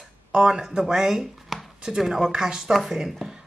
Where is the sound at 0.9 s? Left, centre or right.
Centre.